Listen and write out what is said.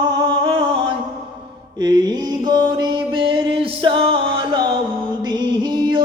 এই গরিবের সালাম দিও।